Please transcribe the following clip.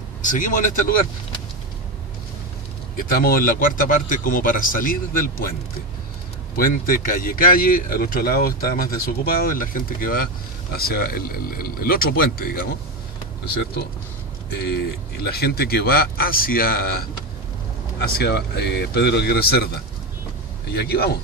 Seguimos en este lugar. Estamos en la cuarta parte como para salir del puente. Puente calle calle, al otro lado está más desocupado, es la gente que va hacia el otro puente, digamos, ¿no es cierto? La gente que va hacia Pedro Aguirre Cerda. Y aquí vamos.